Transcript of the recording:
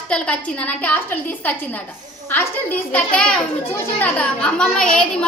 హాస్టల్కి వచ్చిందని అంటే హాస్టల్ తీసుకొచ్చిందట. హాస్టల్ తీసుకొస్తే చూసిందట, అమ్మమ్మ ఏది?